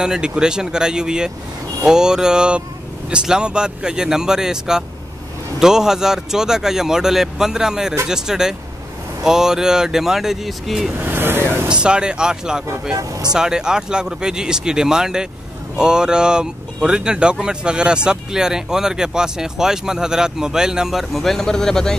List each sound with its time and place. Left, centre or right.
0.0 s speech: centre
11.0 s speech: right
11.6 s speech: centre
12.9 s speech: right
13.3 s speech: centre